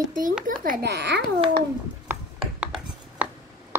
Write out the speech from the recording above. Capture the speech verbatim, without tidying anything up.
Tiếng rất là đã luôn.